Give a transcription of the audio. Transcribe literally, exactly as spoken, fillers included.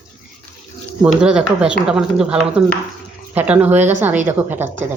বন্ধুরা দেখো, বেসনটা আমার কিন্তু ভালো মতন ফেটানো হয়ে গেছে। আর এই দেখো ফেটাচ্ছে, দেখো।